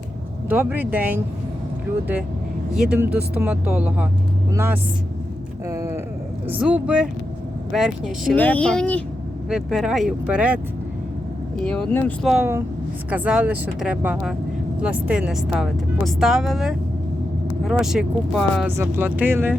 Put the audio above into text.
Добрий день, люди. Їдемо до стоматолога. У нас зуби, верхня щелепа випирає вперед. І одним словом сказали, що треба пластини ставити. Поставили, грошей купа заплатили.